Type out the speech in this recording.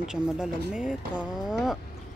Cham ala la mek a.